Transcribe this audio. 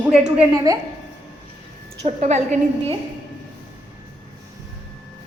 ঘুরে টুরে নেবে ছোট্ট ব্যালকনি দিয়ে।